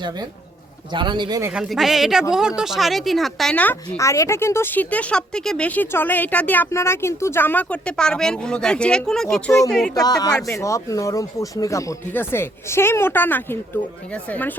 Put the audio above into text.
যাবেন যারা নেবেন এখান থেকে। ভাইয়া, এটা বহর তো 3.5 হাত, তাই না? আর এটা কিন্তু শীতের সব থেকে বেশি চলে। এটা দিয়ে আপনারা কিন্তু জামা করতে পারবেন, যে কোনো কিছুই তৈরি করতে পারবেন। সব নরম পশমি কাপড়, ঠিক আছে? সেই মোটা না কিন্তু, ঠিক আছে। মানে।